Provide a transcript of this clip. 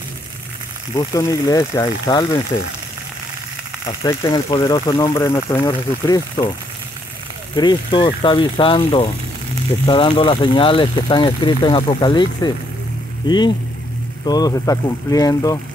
Busquen una iglesia y sálvense. Acepten el poderoso nombre de nuestro Señor Jesucristo. Cristo está avisando, está dando las señales que están escritas en Apocalipsis y todo se está cumpliendo.